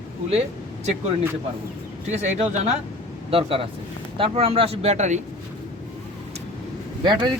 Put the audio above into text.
খুলে চেক করে নিতে পারবো, ঠিক আছে? এটাও জানা দরকার আছে। তারপর আমরা আসি ব্যাটারি। ব্যাটারি।